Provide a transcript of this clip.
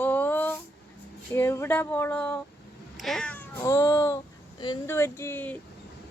ഓ, എവിടാ പോളോ? ഓ, എന്തു പറ്റി?